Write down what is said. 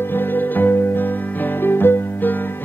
(no speech)